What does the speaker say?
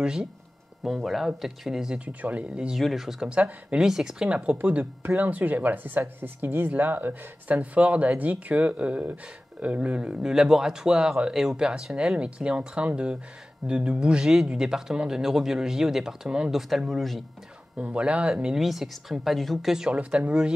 Bon voilà, peut-être qu'il fait des études sur les yeux, les choses comme ça, mais lui, il s'exprime à propos de plein de sujets. Voilà, c'est ça, c'est ce qu'ils disent là. Stanford a dit que le laboratoire est opérationnel, mais qu'il est en train de bouger du département de neurobiologie au département d'ophtalmologie. Bon voilà, mais lui, il s'exprime pas du tout que sur l'ophtalmologie.